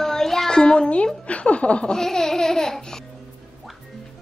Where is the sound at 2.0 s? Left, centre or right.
Centre.